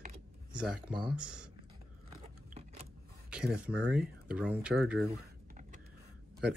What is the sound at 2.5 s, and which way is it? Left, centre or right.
Vehicle, centre.